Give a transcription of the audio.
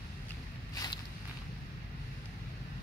(no speech)